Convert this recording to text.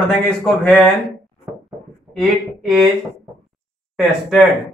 देंगे इसको when it is tested.